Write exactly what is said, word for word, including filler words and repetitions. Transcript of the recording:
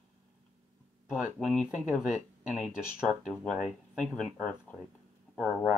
But when you think of it in a destructive way, think of an earthquake or a